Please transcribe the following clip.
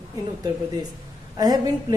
in Uttar Pradesh. I have been